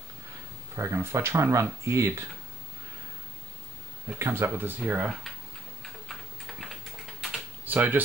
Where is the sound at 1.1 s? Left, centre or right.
Right.